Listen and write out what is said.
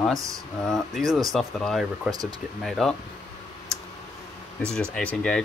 Nice. These are the stuff that I requested to get made up. This is just 18 gauge.